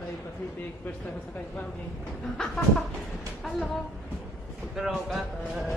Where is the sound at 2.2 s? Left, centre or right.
Centre.